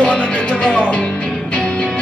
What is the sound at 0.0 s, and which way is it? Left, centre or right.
Music, left.